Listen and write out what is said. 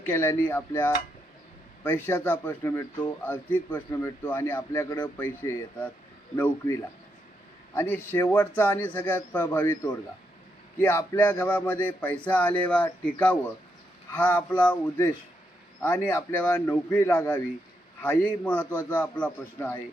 केल्याने आपल्या पैशाचा प्रश्न मिटतो, आर्थिक प्रश्न मिटतो आणि आपल्याकडं पैसे येतात, नोकरी लागते. आणि शेवटचा आणि सगळ्यात प्रभावी तोडगा की आपल्या घरामध्ये पैसा आलेला टिकावं हा आपला उद्देश आणि आपल्याला नोकरी लागावी हाही महत्त्वाचा आपला प्रश्न आहे.